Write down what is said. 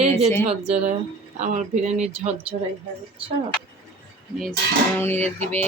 এই যে ঝরঝরা, আমার বিরিয়ানি ঝরঝরাই হয়, বুঝছো? এই যে উনি দিবে।